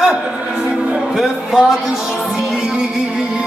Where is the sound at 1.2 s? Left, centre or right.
Centre.